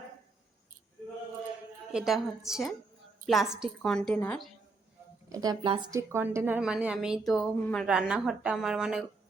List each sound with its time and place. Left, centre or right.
1.9 s a woman's voice: centre
5.3 s a woman's voice: centre